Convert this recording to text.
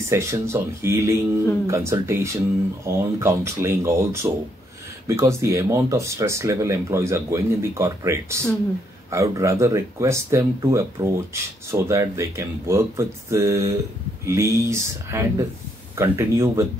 Sessions on healing, consultation, on counseling also, because the amount of stress level employees are going in the corporates. I would rather request them to approach so that they can work with the Leez and continue with